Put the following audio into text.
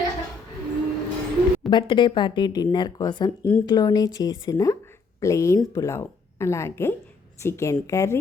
Birthday party dinner కోసం ఇంట్లోనే చేసిన ప్లెయిన్ పులావ్, అలాగే చికెన్ కర్రీ.